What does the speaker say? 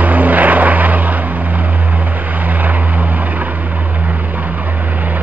(no speech)